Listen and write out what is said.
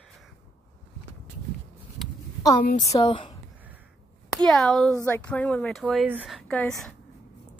So yeah, I was like playing with my toys, guys.